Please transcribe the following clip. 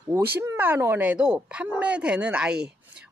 50만원에도 판매되는 아이.